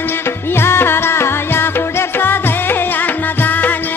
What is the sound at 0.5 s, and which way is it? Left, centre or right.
Music, left.